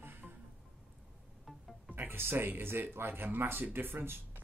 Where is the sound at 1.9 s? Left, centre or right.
Right.